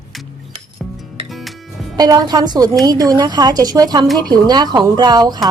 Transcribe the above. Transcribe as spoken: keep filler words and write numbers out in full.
ไปลองทำสูตรนี้ดูนะคะ จะช่วยทำให้ผิวหน้าของเราขาว